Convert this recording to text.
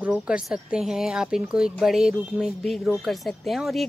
Grow कर सकते हैं, आप इनको एक बड़े रूप में भी ग्रो कर सकते हैं और ये।